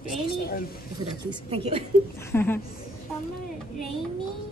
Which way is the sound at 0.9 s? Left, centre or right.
Centre.